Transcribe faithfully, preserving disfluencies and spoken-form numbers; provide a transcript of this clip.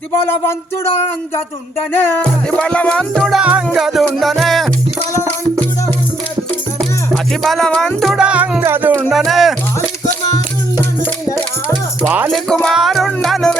బలవంతుడా అంగదుండనే. అతి బలవంతుడ అంగదుండనే, అతి బలవంతుడ అంగదుండనే, వాలి కుమారుండను.